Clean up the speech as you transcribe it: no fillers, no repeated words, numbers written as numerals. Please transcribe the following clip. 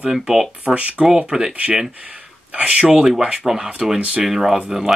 But for a score prediction, surely West Brom have to win sooner rather than later.